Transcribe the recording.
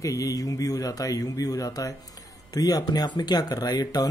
है, ये यूं भी हो जाता है, यूं भी हो जाता है। तो ये अपने आप में क्या कर रहा है, ये टर्न।